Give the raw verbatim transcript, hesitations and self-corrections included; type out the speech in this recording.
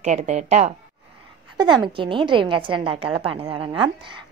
മറക്കരുത് കേട്ടോ. അപ്പോൾ നമുക്കിനി ഡ്രീം ക്യാച്ചർ ഉണ്ടാക്കാനുള്ള പണി തുടങ്ങാം.